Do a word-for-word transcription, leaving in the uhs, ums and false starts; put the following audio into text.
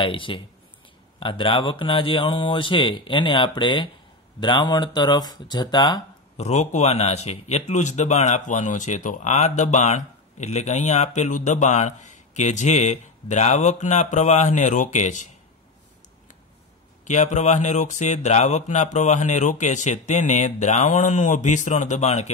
છે. આ દ્રાવકના જે અણુઓ છે એને આપણે દ્રાવણ તરફ જતા રોકવાના છે, એટલું જ દબાણ આપવાનું છે. તો આ દબાણ, એટલે કે અહીંયા આપેલું દબાણ કે જે દ્રાવકના પ્રવાહને રોકે છે, કયા પ્રવાહને રોકશે? દ્રાવકના પ્રવાહને રોકે છે, તેને દ્રાવણનું અભિસરણ દબાણ.